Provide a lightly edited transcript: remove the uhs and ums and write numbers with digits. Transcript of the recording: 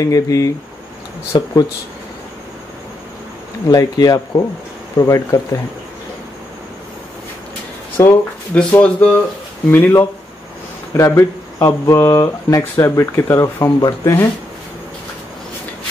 भी सब कुछ लाइक ये आपको प्रोवाइड करते हैं। So this was the Minilogue rabbit. अब नेक्स्ट रैबिट की तरफ हम बढ़ते हैं।